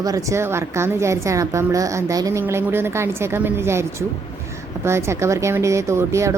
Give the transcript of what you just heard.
പറിച്ച് വറക്കാമെന്ന് വിചാരിച്ചാണ്. അപ്പോൾ നമ്മൾ എന്തായാലും നിങ്ങളെയും കൂടി ഒന്ന് കാണിച്ചേക്കാം എന്ന് വിചാരിച്ചു. അപ്പോൾ ചക്ക പറിക്കാൻ വേണ്ടി ഇതേ തോട്ടി അവിടെ.